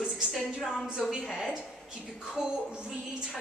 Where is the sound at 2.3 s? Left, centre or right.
Centre.